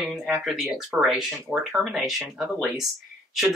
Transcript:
After the expiration or termination of a lease, should